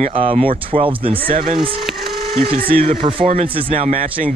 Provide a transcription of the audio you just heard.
More 12s than 7s. You can see the performance is now matching.